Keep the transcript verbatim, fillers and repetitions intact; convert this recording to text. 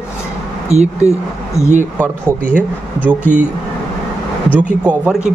एक ये परत होती है जो कि जो कि कॉपर की।